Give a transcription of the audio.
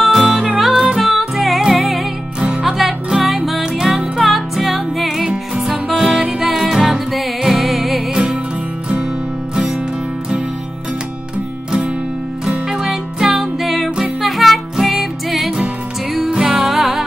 Run all day. I'll bet my money on the bobtail nag. Somebody bet on the bay. I went down there with my hat caved in, doo-dah.